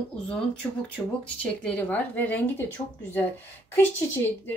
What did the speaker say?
Uzun çubuk çubuk çiçekleri var ve rengi de çok güzel. Kış çiçeğidir.